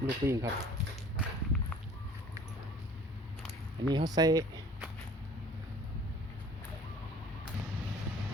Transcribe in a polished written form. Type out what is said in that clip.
ลูกวิ่งครับ อันนี้เขาใส่